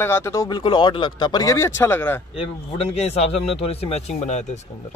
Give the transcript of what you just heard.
लगाते तो वो बिल्कुल ऑड लगता, पर ये भी अच्छा लग रहा है। ये वुडन के हिसाब से हमने थोड़ी सी मैचिंग बनाए थे इसके अंदर।